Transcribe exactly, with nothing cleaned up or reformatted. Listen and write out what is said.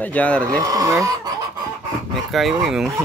Ya darles comer. Me caigo y me voy.